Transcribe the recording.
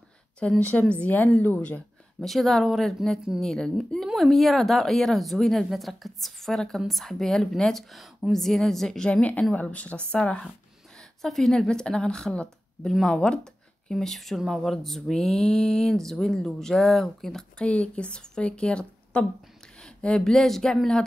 تنشا مزيان الوجه، ماشي ضروري البنات النيله. المهم هي راه زوينة البنات، راه كتصفي، راه كنصح بها البنات ومزيانه جميع أنواع البشرة الصراحة. صافي هنا البنات أنا غنخلط بالماء ورد، كما شفتوا الماء ورد زوين زوين للوجه وكينقي كيصفي كيرطب، بلاش كاع من هاد.